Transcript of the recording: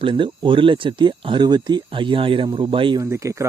1,65,000 ரூபாய் வந்து கேட்குறாங்க.